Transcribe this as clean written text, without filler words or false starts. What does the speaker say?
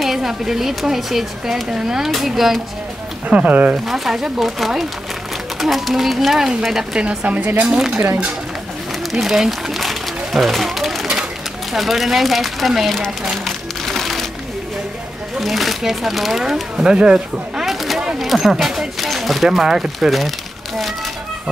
Mesmo, pirulito com recheio de chiclete, nanã, gigante. É. Nossa, haja boca, olha. Acho que no vídeo não vai dar pra ter noção, mas ele é muito grande. Gigante. É. Sabor energético também ali atrás. E esse aqui é sabor... Energético. Ah, é tudo energético, porque é diferente. Porque é marca diferente. É.